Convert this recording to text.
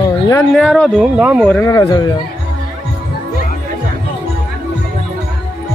यहाँ न्यारो धुमधाम हो रहेछ यहाँ।